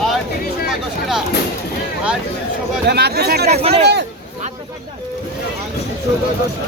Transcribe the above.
310 টাকা।